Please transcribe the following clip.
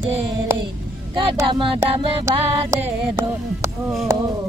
रे, डम डम बाजे ढोल।